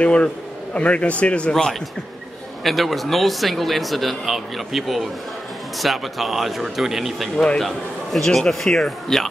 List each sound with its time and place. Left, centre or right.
0.0 s a man's voice: centre
1.5 s speech: centre